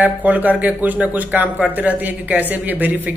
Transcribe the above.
App खोल करके कुछ ना कुछ काम करती रहती है कि कैसे भी ये वेरीफिकेशन।